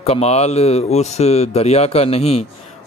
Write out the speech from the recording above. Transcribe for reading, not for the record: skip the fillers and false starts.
कमाल उस दरिया का नहीं।